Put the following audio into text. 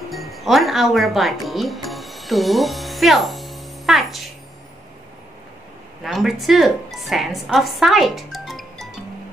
On our body to feel, touch. Number 2, sense of sight.